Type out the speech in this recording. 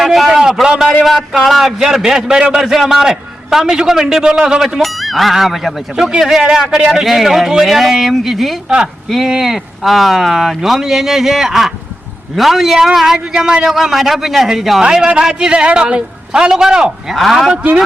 અભળો મારી વાત, કાળા અક્ષર ભેંસ બરોબર છે અમારે. તમે શું કેમ હિન્દી બોલો છો વચમાં? હા, બરાબર છે. શું કે છે અરે આકડિયાનું છે હું થુવરિયાનું? એટલે એમ કીધી કે નોમ લેને છે, આ નોમ લેવા આજુ તમારે કોઈ માથા પર ના ચડી જવાનું. હા, એ વાત સાચી છે. હેડો, ચાલુ કરો. આ તો કેવી.